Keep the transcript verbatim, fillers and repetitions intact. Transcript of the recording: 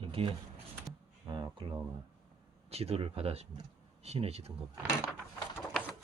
이게 아, 오클라호마 지도를 받았습니다. 시내 지도인가 봐요.